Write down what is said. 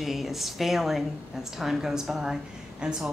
Is failing as time goes by, and so a